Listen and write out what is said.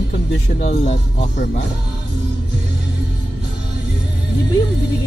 Conditional offer, ma? Di ba yung binigay